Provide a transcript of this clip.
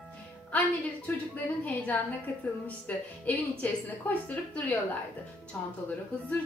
Anneleri çocukların heyecanına katılmıştı. Evin içerisinde koşturup duruyorlardı. Çantaları hazır.